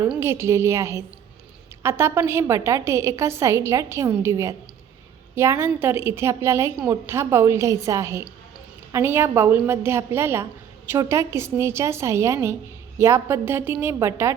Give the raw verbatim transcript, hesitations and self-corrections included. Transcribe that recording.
घेतलेली आहेत. आता आपण हे बटाटे एका साईडला ठेवून देऊयात. यानंतर इथे आपल्याला एक मोठा बाऊल घ्यायचा आहे आणि या बाऊलमध्ये आपल्याला छोट्या किसणीच्या साहाय्याने या पद्धतीने बटाटे.